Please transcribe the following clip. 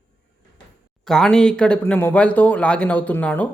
కానీ ఇక్కడ ఇప్పుడు నేను మొబైల్తో లాగిన్ అవుతున్నాను.